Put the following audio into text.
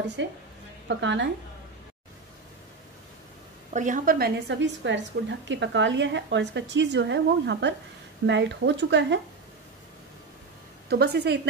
इसे पकाना है। और यहाँ पर मैंने सभी स्क्वायर्स को ढक के पका लिया है और इसका चीज़ जो है वो यहाँ पर मेल्ट हो चुका है। तो बस इसे इतना।